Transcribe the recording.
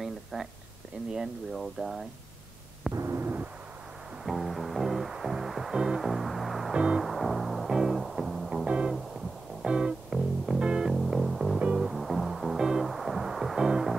Mean the fact that in the end we all die.